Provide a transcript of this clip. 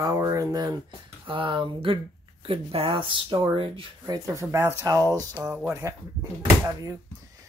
And then good bath storage right there for bath towels, what have you.